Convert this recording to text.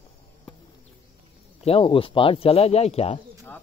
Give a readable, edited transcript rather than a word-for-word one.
क्या उस पार चला जाए क्या?